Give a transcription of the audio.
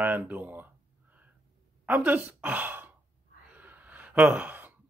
Doing? I'm just,